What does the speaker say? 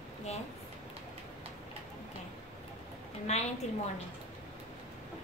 Yes. Okay. And mine until morning.